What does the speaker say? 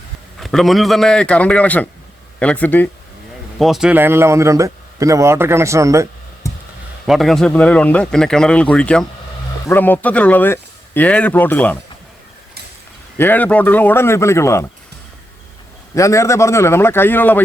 ഇവിടെ മുന്നിൽ തന്നെ current connection, electricity post ലൈനെല്ലാം വന്നിട്ടുണ്ട്. പിന്നെ വാട്ടർ കണക്ഷൻ ഉണ്ട്. വാട്ടർ കണക്ഷൻ ഇപ്പോൾ നിലവിലുണ്ട്. പിന്നെ കിണറുകൾ കുഴിക്കാം. ഇവിടെ മൊത്തത്തിലുള്ളത് 7 പ്ലോട്ടുകളാണ്. 7 പ്ലോട്ടുകളും ഉടൻ വിൽപ്പനയ്ക്കുള്ളതാണ്. ഞാൻ നേരത്തെ പറഞ്ഞല്ലോ, നമ്മളെ കയ്യിലുള്ള പൈസ.